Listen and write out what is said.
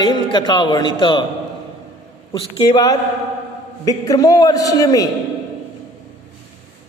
कथा वर्णित। उसके बाद विक्रमोर्वशीय में।